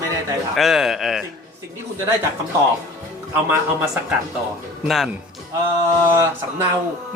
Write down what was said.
ไม่แน่ใจถาม เออเออ สิ่งที่คุณจะได้จากคำตอบ เอามาสกัดต่อ นั่น สำเนา